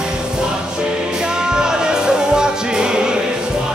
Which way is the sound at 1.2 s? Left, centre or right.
Centre.